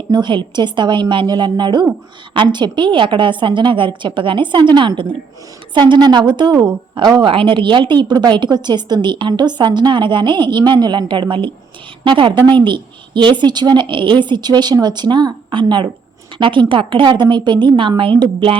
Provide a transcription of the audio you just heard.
నువ్వు హెల్ప్ చేస్తావా ఇమాన్యుల్ అన్నాడు అని చెప్పి అక్కడ సంజన గారికి చెప్పగానే సంజన అంటుంది. సంజన నవ్వుతూ ఓ ఆయన రియాలిటీ ఇప్పుడు బయటకు వచ్చేస్తుంది అంటూ సంజన అనగానే ఇమాన్యుల్ అంటాడు మళ్ళీ, నాకు అర్థమైంది ఏ సిచ్యువేషన్ వచ్చినా అన్నాడు. నాకు ఇంకా అక్కడే అర్థమైపోయింది, నా మైండ్ బ్లాంక్.